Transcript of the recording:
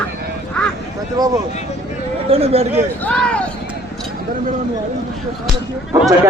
పుచ్చకాయ.